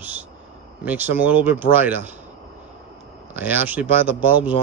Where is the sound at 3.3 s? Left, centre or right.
Centre.